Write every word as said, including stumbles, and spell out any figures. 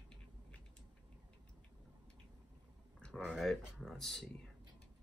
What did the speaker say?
All right, let's see.